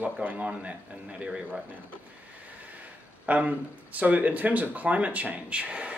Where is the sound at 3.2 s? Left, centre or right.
Centre.